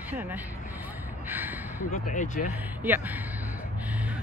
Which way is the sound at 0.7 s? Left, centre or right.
Centre.